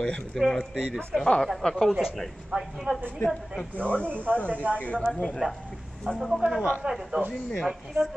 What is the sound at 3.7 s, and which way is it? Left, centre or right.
Speech, left.